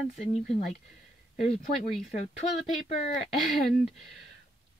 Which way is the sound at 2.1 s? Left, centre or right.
Left.